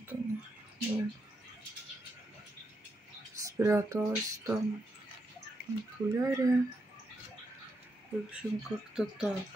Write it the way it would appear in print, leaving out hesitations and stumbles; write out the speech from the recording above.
Спряталась там ампулярия. В общем, как-то так.